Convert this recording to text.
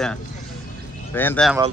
ویندے ہیں ول۔